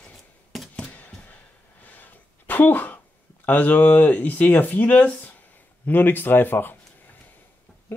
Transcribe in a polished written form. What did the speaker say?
Puh, also ich sehe hier vieles, nur nichts dreifach.